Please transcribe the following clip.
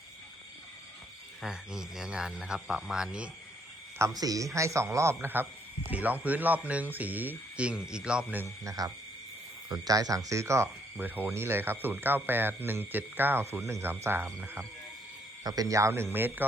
นี่เนื้องานนะครับ ประมาณนี้ ทำสีให้2รอบนะครับ สีรองพื้นรอบนึง สีจริงอีกรอบนึงนะครับ สนใจสั่งซื้อก็เบอร์โทรนี้เลยครับ 0981790133 นะครับ ถ้าเป็นยาว 1 เมตรก็